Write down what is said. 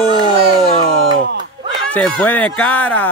Se fue de cara.